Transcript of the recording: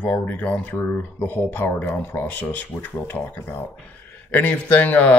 Already gone through the whole power down process, which we'll talk about. Anything